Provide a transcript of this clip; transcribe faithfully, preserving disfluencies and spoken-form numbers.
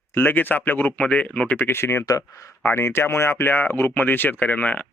लगेच आपल्या ग्रुपमध्ये नोटिफिकेशन येतं आणि त्यामुळे आपल्या ग्रुपमधील शेतकऱ्यांना.